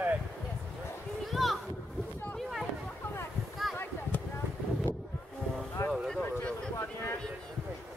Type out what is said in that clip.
Dobra, dobra, dobra.